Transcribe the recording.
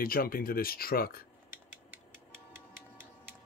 They jump into this truck.